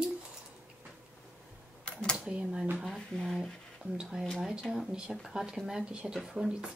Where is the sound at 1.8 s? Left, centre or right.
Centre.